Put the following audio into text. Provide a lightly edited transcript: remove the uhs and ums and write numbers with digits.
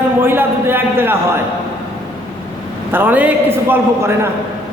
মহিলা যদি এক জায়গা হয়, তারা অনেক কিছু গল্প করে না।